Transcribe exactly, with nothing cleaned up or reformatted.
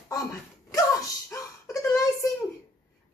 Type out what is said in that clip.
Oh my gosh, look at the lacing.